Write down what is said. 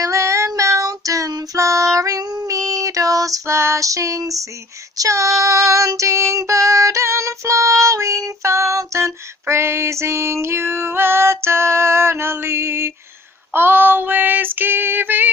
And mountain, flowering meadows, flashing sea, chanting bird and flowing fountain, praising you eternally. Always giving.